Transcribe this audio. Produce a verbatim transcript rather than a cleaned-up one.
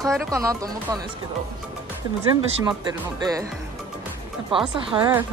買えるかなと思ったんですけど、でも全部閉まってるので、やっぱ朝早い。